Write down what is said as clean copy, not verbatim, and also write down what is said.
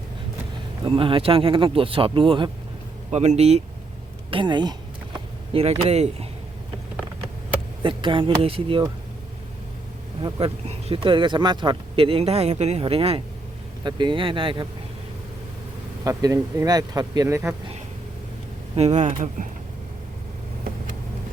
เรามาหาช่างช่างก็ต้องตรวจสอบดูครับ ว่ามันดี แค่ไหน นี่เราจะได้ จัดการไปเลยทีเดียว นะครับก็ฟิลเตอร์ก็สามารถถอดเปลี่ยนเองได้ครับตัวนี้ถอดได้ง่าย ถอดเปลี่ยนง่ายได้ครับ ถอดเปลี่ยนเองได้ถอดเปลี่ยนเลยครับ ไม่ว่าครับ